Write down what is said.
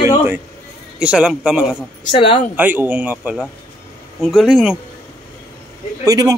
Ano? Isa lang, tama nga. Isa lang. Ay, oo nga pala. Ang galing, no? Pwede bang